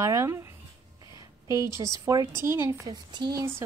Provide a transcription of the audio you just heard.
Bottom, pages 14 and 15. So